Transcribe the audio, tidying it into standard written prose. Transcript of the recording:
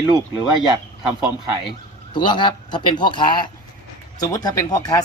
ลูกหรือว่าอยากทำฟอร์มขาย ถูกต้องครับ ถ้าเป็นพ่อค้า สมมติถ้าเป็นพ่อค้า